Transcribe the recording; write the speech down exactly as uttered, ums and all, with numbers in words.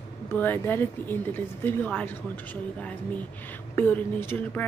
But that is the end of this video. I just want to show you guys me building this gingerbread.